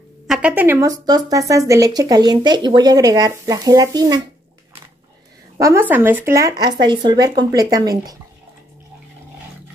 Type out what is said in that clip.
Acá tenemos 2 tazas de leche caliente y voy a agregar la gelatina. Vamos a mezclar hasta disolver completamente.